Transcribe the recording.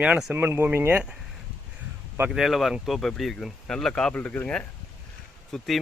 செம்மண் பூமிங்க. பக்கத்துல பாருங்க தோப்பு எப்படி இருக்குதுங்க. நல்ல காப்பில் இருக்குதுங்க. சுற்றியுமே.